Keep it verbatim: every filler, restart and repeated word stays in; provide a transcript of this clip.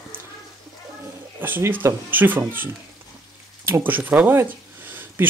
Шрифтом, шифром, точнее. Ну-ка, шифровать.